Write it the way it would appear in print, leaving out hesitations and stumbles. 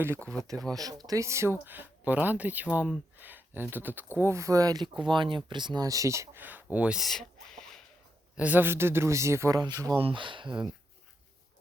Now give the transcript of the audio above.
Вилікувати вашу птицю, порадить вам, додаткове лікування призначить. Ось. Завжди, друзі, пораджу вам.